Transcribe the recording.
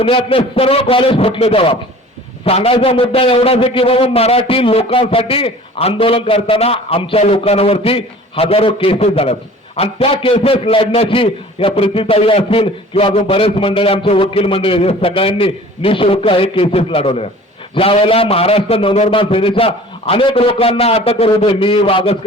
पुण्यातले सर्व कॉलेज फुटले तेव्हा. सांगायचा मुद्दा एवढाच आहे की बाबा, मराठी लोकांसाठी आंदोलन करताना आमच्या लोकांवरती हजारो केसेस झाल्यात आणि त्या केसेस लढण्याची या प्रीतीताई असतील किंवा अजून बरेच मंडळी, आमचे वकील मंडळी, या सगळ्यांनी निशुल्क हे केसेस लढवले. ज्या वेळेला महाराष्ट्र नवनिर्माण सेनेच्या अनेक लोकांना अटक करत होते, मी वागसकर.